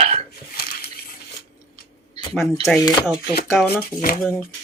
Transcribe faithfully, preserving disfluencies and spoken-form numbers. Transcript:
มั่นใจเอาตัวเก่าเนาะเดี๋ยวเบิ่ง